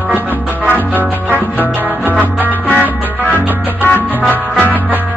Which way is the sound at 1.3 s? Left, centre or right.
Left.